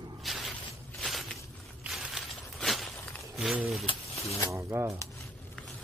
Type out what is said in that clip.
개복숭아가.